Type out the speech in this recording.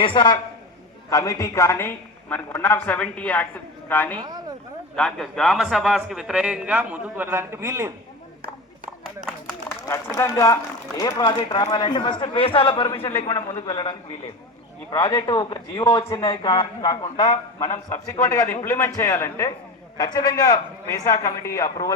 పేసా committee కానీ, మనకు 1 of 70 act కానీ, దానికి గ్రామ సభాస్కి వ్యతిరేకంగా ముందుకు వెళ్ళడానికి వీల్లేదు. ఖచ్చితంగా ఏ ప్రాజెక్ట్ రావాలంటే ఫస్ట్ పేసాల పర్మిషన్ లేకుండా ముందుకు వెళ్ళడానికి వీల్లేదు. ఈ ప్రాజెక్టు ఒక జీవో వచ్చిన కాకుండా మనం సబ్సిక్వెంట్గా అది ఇంప్లిమెంట్ చేయాలంటే ఖచ్చితంగా పేసా కమిటీ అప్రూవల్.